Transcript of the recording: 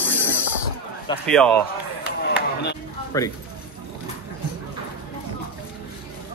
That's PR. Ready.